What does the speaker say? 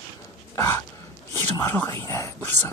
あ、昼間の方がいいね。うるさ。